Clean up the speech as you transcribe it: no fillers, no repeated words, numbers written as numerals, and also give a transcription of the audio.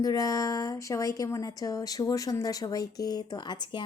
বন্ধুরা, সবাই কেমন আছো? শুভ সন্ধ্যা সবাইকে। তো আজকে